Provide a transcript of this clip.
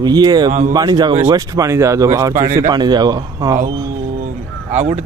ଇଏ ପାଣି ଯାକ, ୱେଷ୍ଟ ପାଣି ଯାକ ଯୋଉ ବାହାରୁଛି, ସେ ପାଣି ଯାକ। ଆଉ ଗୋଟେ।